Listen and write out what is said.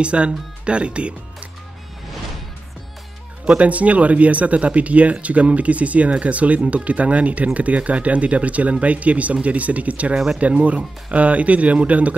Dari tim. Potensinya luar biasa, tetapi dia juga memiliki sisi yang agak sulit untuk ditangani, dan ketika keadaan tidak berjalan baik, dia bisa menjadi sedikit cerewet dan murung. Itu tidak mudah untuk